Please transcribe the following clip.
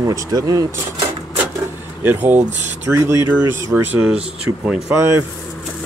which didn't. It holds 3 liters versus 2.5.